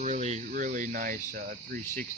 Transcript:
Really, really nice 360.